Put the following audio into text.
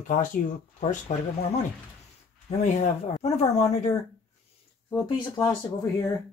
Cost you, of course, quite a bit more money. Then we have our front of our monitor, a little piece of plastic over here.